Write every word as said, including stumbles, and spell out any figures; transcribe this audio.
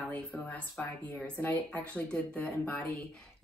For the last five years. And I actually did the Embody.